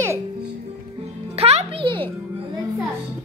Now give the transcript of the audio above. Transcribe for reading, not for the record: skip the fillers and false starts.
Copy it. Alexa.